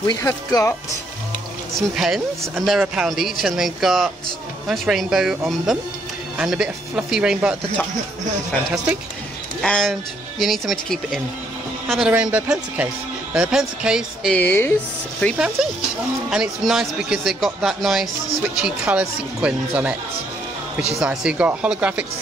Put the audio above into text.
We have got some pens, and they're £1 each, and they've got nice rainbow on them and a bit of fluffy rainbow at the top, which is fantastic. And you need something to keep it in. How about a rainbow pencil case? Now the pencil case is £3 each, and it's nice because they've got that nice switchy colour sequins on it, which is nice. So you've got holographic